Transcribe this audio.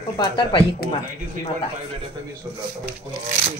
Ho batar pa ikuma mata.